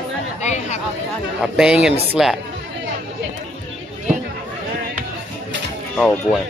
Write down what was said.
A bang and a slap. Oh boy.